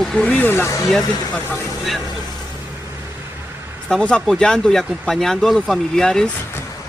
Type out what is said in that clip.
Ocurrido en las vías del departamento de Antioquia. Estamos apoyando y acompañando a los familiares.